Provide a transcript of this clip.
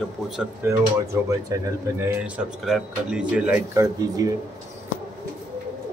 तो पूछ सकते हो। और जो भाई चैनल पे नए हैं सब्सक्राइब कर लीजिए, लाइक कर दीजिए।